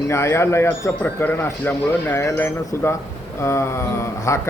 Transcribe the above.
न्यायालयाचं प्रकरण असल्यामुळं न्यायालयानं सुद्धा हा.